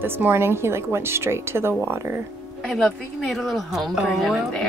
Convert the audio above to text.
This morning he went straight to the water. I love that you made a little home for him in there.